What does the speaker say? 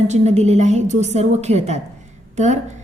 चिन्ह दिलेलं आहे जो सर्व खेळतात. तर.